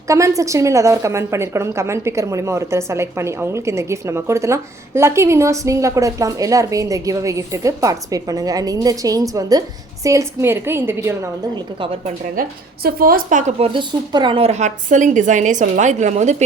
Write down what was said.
Comment செக்ஷனில் ஏதாவது ஒரு கமெண்ட் பண்ணியிருக்கணும். கமெண்ட் பிக்கர் மூலிமா ஒருத்தர் செலக்ட் பண்ணி அவங்களுக்கு இந்த கிஃப்ட் நம்ம கொடுத்துலாம். லக்கி வின்னர்ஸ் நீங்களாக கூட இருக்கலாம். எல்லாருமே இந்த கிவ் அவே கிஃப்ட்டுக்கு பார்ட்டிசிபேட் பண்ணுங்கள். அண்ட் இந்த செயின்ஸ் வந்து சேல்ஸ்க்குமே இருக்குது. இந்த வீடியோவில் நான் வந்து உங்களுக்கு கவர் பண்ணுறேங்க. ஸோ ஃபர்ஸ்ட் பார்க்க போகிறது சூப்பரான ஒரு ஹாட் செல்லிங் டிசைனே சொல்லலாம். இதில் நம்ம வந்து